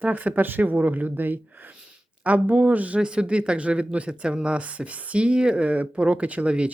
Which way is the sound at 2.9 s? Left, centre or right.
Right.